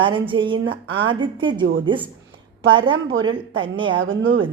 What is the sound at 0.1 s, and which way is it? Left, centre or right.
A woman's voice, right.